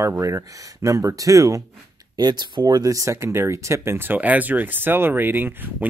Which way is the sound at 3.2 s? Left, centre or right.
Right.